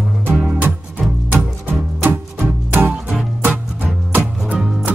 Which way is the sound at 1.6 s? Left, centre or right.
Right.